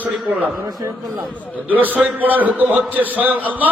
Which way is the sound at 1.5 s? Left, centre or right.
Right.